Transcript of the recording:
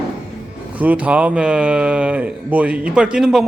그 다음에 뭐 이빨 끼는 방법.